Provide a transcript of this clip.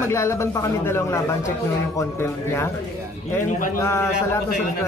Maglalaban pa kami dalawang laban. Check nyo yung content niya. And sa lahat ng subscribers.